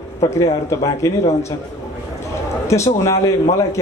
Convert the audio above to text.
प्रक्रियाहरू त बाँकी नै रहन्छन्। त्यसो हुनाले मलाई के।